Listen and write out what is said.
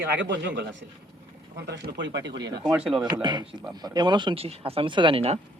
আগে বন জঙ্গল আছিল, এখন তারা শুধু পরিপাটি করিয়া রাখছে। কমার্শিয়াল ভাবে হলে আরো বেশি বাম্পার। এমনও শুনছি, হাসা মিথ্যা জানি না।